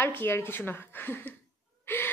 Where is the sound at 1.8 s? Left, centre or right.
Left.